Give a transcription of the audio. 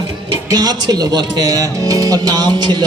গাঁ ছিল বটে, ওর নাম ছিল।